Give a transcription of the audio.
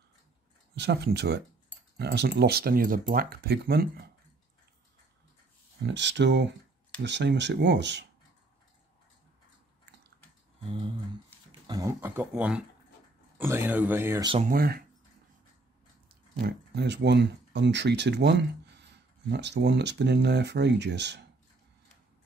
has happened to it. It hasn't lost any of the black pigment, and it's still the same as it was. Hang on, I've got one laying over here somewhere. Right, there's one untreated one, and that's the one that's been in there for ages.